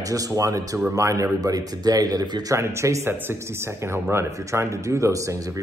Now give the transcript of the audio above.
I just wanted to remind everybody today that if you're trying to chase that 60-second home run, if you're trying to do those things, if you're